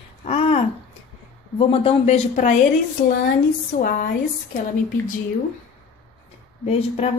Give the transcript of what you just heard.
Ah, vou mandar um beijo para Erislane Soares, que ela me pediu. Beijo para